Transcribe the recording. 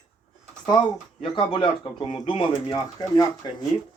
Став, яка болячка в чому? Думали м'яке, м'яке ні.